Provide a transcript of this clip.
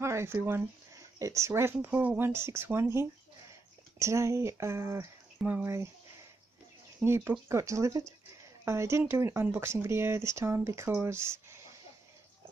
Hi everyone, it's Ravenpaw161 here. Today my new book got delivered. I didn't do an unboxing video this time because